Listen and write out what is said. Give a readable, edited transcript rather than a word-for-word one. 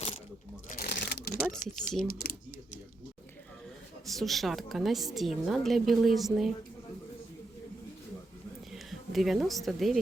27. Сушарка настінна для білизни 99.